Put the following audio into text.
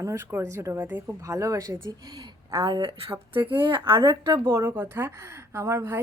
মানুষ করেছি ছোটোবেলা থেকে, খুব ভালোবেসেছি। আর সবথেকে আরও একটা বড় কথা, আমার ভাই।